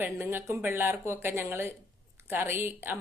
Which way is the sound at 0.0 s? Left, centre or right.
Right.